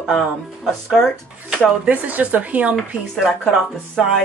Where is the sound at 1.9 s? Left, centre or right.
Right.